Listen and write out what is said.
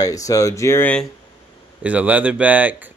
Alright, so Jiren is a leatherback.